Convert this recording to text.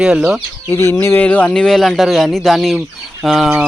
వీడియోలో ఇది ఇన్ని వేలు అన్ని వేలు అంటారు, కానీ దాన్ని.